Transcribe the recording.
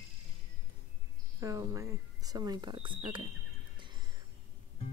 Oh my, so many bugs. Okay.